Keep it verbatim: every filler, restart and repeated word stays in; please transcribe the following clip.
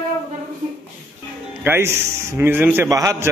Guys museum से बाहर।